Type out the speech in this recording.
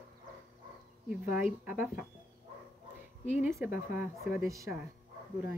E vai abafar. E nesse abafar, você vai deixar durante